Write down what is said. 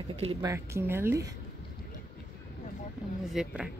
Aquele barquinho ali. Vamos ver pra